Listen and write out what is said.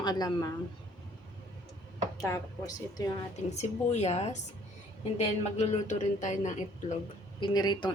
Alamang. Tapos, ito yung ating sibuyas. And then, magluluto rin tayo ng itlog. Piniritong.